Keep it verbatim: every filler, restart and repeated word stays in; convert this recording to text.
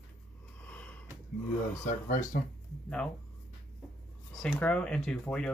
You uh, sacrificed him? No. Synchro into Void.